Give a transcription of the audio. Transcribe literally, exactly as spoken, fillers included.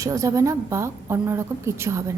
যাবে না বা অন্যরকম কিছু হবে না।